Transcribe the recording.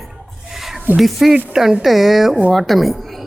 Defeat అంటే ఓటమి.